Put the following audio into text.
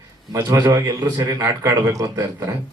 ಮಜವಾಗಿ ಎಲ್ಲರೂ ಸೇರಿ ನಾಟಕ ಆಡಬೇಕು ಅಂತ ಇರ್ತಾರೆ.